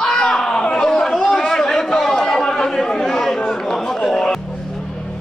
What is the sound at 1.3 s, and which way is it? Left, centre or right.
Chatter, centre.